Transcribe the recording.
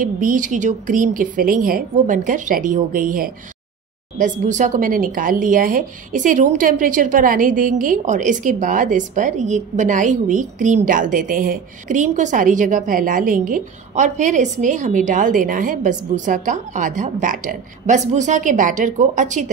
बीच की जो क्रीम की फिलिंग है वो बनकर रेडी हो गई है। बसबूसा को मैंने निकाल लिया है। इसे रूम टेम्परेचर पर आने देंगे और इसके बाद इस पर ये बनाई हुई क्रीम डाल देते हैं। क्रीम को सारी जगह फैला लेंगे और फिर इसमें हमें डाल देना है बसबूसा का आधा बैटर। बसबूसा के बैटर को अच्छी